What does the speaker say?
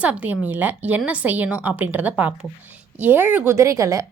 சப்தமியில் என்ன செய்யணும் அப்படின்றத பார்ப்போம். 7 குதிரைகளை